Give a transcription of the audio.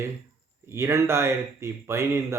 2015.